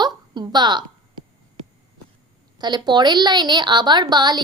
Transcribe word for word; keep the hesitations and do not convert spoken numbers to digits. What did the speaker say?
বা। তাহলে পরের লাইনে আবার বা।